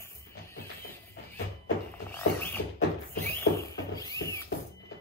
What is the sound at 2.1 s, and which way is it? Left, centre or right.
Music, centre.